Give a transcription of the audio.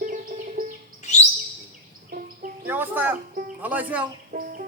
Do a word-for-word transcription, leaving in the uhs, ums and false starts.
কি অবস্থা, ভালো আছো?